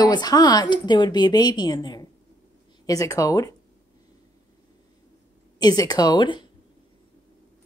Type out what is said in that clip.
It was hot, there would be a baby in there. Is it cold? Is it cold?